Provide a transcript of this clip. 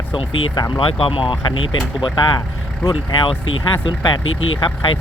ส่งฟรี 300 กม คันนี้เป็นคูโบต้ารุ่น L4508 DT ครับใคร